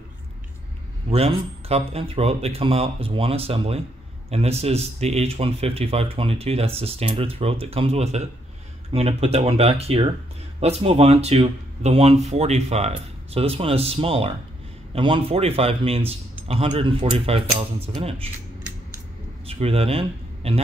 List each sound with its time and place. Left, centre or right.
1.1 s speech: right
19.4 s speech: right